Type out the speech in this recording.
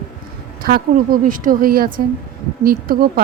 ঠাকুর উপবিষ্ট হইয়াছেন। নিত্যগোপাল।